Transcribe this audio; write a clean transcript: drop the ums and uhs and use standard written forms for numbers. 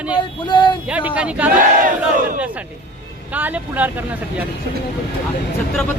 या ठिकाणी का आले फुलहार करण्यासाठी? का आले फुलहार करण्यासाठी या ठिकाणी? छत्रपती.